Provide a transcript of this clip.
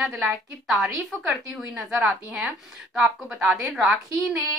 दिलायक की तारीफ करती हुई नजर आती हैं। तो आपको बता दें, राखी ने